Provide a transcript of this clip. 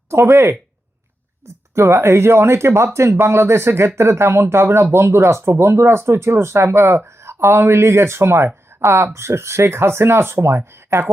তবে এই যে অনেকে ভাবছেন বাংলাদেশের ক্ষেত্রে তেমনটা হবে না, বন্ধুরাষ্ট্র ছিল আওয়ামী লীগের সময়, শেখ হাসিনার সময়। এখন।